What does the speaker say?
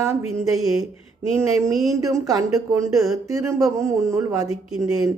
விந்தையே, நின்னை மீண்டும் கண்டு கொண்டு திரும்பவும் உன்னுள் வதிக்கின்றேன்.